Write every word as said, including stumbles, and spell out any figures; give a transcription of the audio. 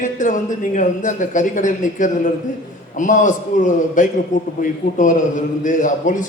விஷயத்தில் வந்து நீங்கள் வந்து அந்த கறிக்கடையில் நிற்கிறதுலேருந்து, அம்மாவை ஸ்கூல் பைக்கில் கூட்டு போய் கூட்டு வர்றதுலேருந்து, போலீஸ்.